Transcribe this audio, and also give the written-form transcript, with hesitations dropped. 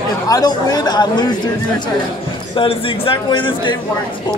If I don't win, I lose during your turn. That is the exact way this game works.